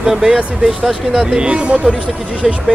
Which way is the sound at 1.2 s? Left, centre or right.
Centre.